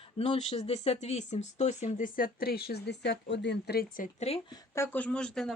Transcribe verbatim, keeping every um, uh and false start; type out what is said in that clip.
нуль шістдесят вісім сто сімдесят три шістдесят один тридцять три. Також можете.